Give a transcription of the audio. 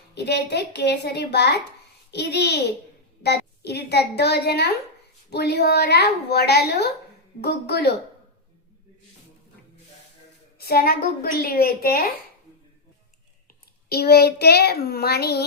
ఇదైతే కేసరి బాత్. ఇది దద్దోజనం, పులిహోర, వడలు, గుగ్గులు, శనగుగ్గులు. ఇవైతే మణి.